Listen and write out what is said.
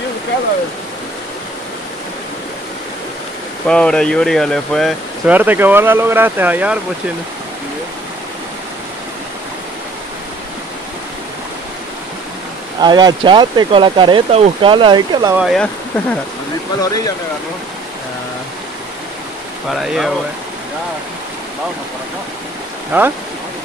Pobre Yuri, le fue. Suerte que vos la lograste hallar, pochino. Agachate con la careta a buscarla ahí que la vaya. A mí para la orilla me agarró. Ah, para ahí, güey. Ya, vámonos por acá. ¿Ah?